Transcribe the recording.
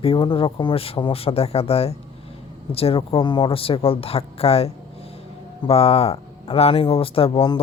বিভিন্ন রকমের সমস্যা দেখা দেয়, যেরকম মোটরসাইকেল ধাক্কায় বা রানিং অবস্থায় বন্ধ।